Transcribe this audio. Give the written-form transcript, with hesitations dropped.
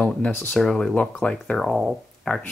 Don't necessarily look like they're all actually.